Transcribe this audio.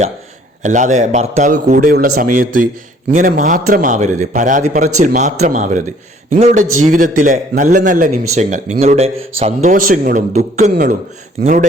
അല്ലാതെ ഭർത്താവ് കൂടെയുള്ള സമയത്ത് ഇങ്ങനെ മാത്രമാവരുത്, പരാതി പറച്ചിൽ മാത്രമാവരുത്. നിങ്ങളുടെ ജീവിതത്തിലെ നല്ല നല്ല നിമിഷങ്ങൾ, നിങ്ങളുടെ സന്തോഷങ്ങളും ദുഃഖങ്ങളും നിങ്ങളുടെ